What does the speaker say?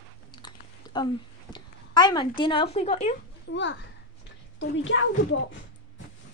Ayman, do you know what we got you? What? When we get out of the box.